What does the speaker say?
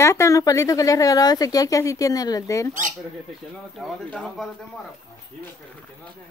Ya están los palitos que le he regalado a Ezequiel, que así tiene el de él. Ah, pero que Ezequiel no lo tiene. ¿A dónde están los palos de mora? Aquí, pero Ezequiel no tiene.